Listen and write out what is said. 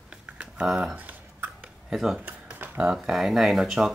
Hết rồi. Cái này nó cho.